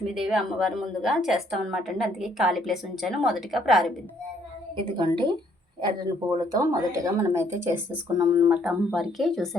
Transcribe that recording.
లక్ష్మీదేవి అమ్మవారి ముందుగా చేస్తాం అనమాట అండి. అందుకే ఖాళీ ప్లేస్ ఉంచాను. మొదటిగా ప్రారంభిద్దాం. ఇదిగోండి, ఎర్రని పువ్వులతో మొదటగా మనమైతే చేసేసుకున్నాం అనమాట అమ్మవారికి. చూసారు.